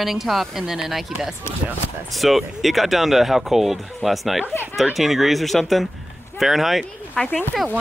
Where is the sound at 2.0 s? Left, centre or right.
Centre.